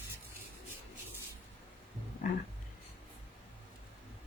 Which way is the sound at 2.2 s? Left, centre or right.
Left.